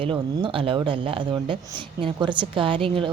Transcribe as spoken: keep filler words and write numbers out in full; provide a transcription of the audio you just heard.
ഒന്നും അലൗഡ് അല്ല. അതുകൊണ്ട് ഇങ്ങനെ കുറച്ച് കാര്യങ്ങൾ.